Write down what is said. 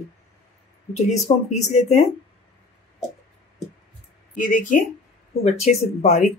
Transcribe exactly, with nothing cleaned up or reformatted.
तो चलिए इसको हम पीस लेते हैं। ये देखिए खूब अच्छे से बारीक।